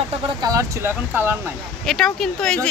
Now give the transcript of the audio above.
একটা করে কালার ছিল, এখন কালার নাই। এটাও কিন্তু এই যে।